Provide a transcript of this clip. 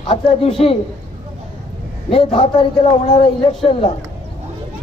आजच्या दिवशी मे 10 तारखेला होणाऱ्या इलेक्शनला.